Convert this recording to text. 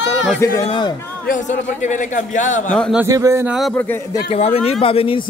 No sirve de nada. Viejo, solo porque viene cambiada, va. No, no sirve de nada porque de que va a venir, va a venir.